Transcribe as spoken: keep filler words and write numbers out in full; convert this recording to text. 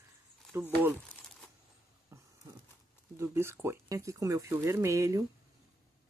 Do bolo, do biscoito. Aqui com o meu fio vermelho.